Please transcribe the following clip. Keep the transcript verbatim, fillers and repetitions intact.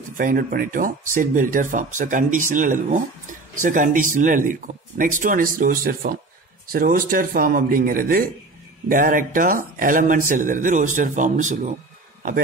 Find out பண்ணிட்டோம். Set builder form. So conditional எழுதுவோம். So conditional எழுதியிருக்கோம். Next one is roster form. So roster form அப்படிங்கிறது டைரக்டாக elements எழுதுறது ரோஸ்டர் ஃபார்ம்னு சொல்லுவோம். அப்போ.